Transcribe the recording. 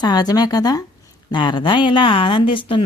సహజమే కదా. నారద, ఇలా ఆనందిస్తున్న.